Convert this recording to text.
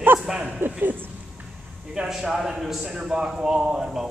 It's bent. It got shot into a cinder block wall at about